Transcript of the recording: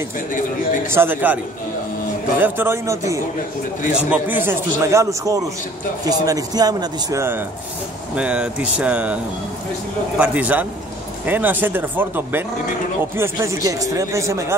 Σαν δεκάρι. Το δεύτερο είναι ότι χρησιμοποίησε στους μεγάλους χώρους και στην ανοιχτή άμυνα της Παρτιζάν ένα center for, τον Μπεν, ο οποίος παίζει και εξτρέμ, παίζει σε μεγάλο.